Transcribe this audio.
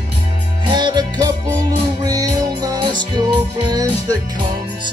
Had a couple of real nice girlfriends that come.